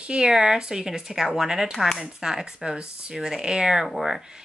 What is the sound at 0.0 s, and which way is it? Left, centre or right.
Speech, right.